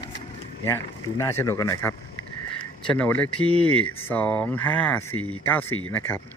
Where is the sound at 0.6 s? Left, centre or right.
Centre.